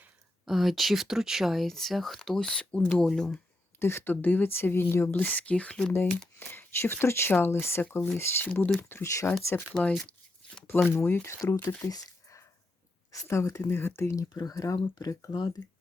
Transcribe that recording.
Чи втручається хтось у долю тих, хто дивиться відео, близьких людей? Чи втручалися колись, чи будуть втручатися, планують втрутитись, ставити негативні програми, переклади?